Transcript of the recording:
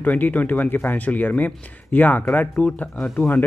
2021 के financial year में यह आंकड़ा 200।